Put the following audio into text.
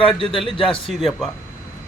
ರಾಜ್ಯದಲ್ಲಿ ಜಾಸ್ತಿ ಇದೆಯಪ್ಪ.